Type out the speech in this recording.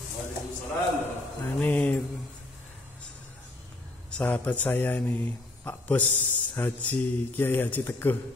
Waalaikumsalam. Nah, ini sahabat saya ini, Pak Bos Haji Kiai Haji Teguh.